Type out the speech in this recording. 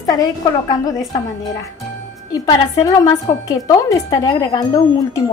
Estaré colocando de esta manera. Y para hacerlo más coqueto le estaré agregando un último